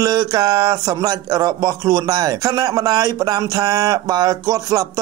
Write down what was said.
លើការសម្រេចរបស់ខ្លួនដែរ ខណៈម្ដាយផ្ដាំថាបើគាត់ស្លាប់។